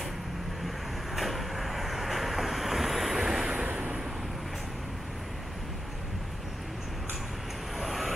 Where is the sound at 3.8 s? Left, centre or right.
Centre.